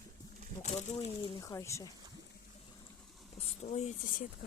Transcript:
Покладу її, нехай ще постоїть ця сітка.